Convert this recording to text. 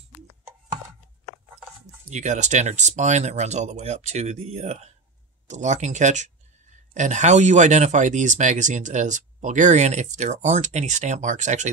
You got a standard spine that runs all the way up to the locking catch. And how you identify these magazines as Bulgarian, if there aren't any stamp marks, actually.